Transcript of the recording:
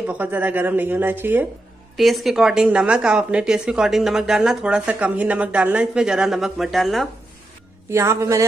बहुत ज़्यादा गर्म नहीं होना चाहिए। टेस्ट के अकॉर्डिंग नमक, आप अपने टेस्ट के अकॉर्डिंग नमक डालना, थोड़ा सा कम ही नमक डालना, इसमें ज़्यादा नमक मत डालना। यहाँ पे मैंने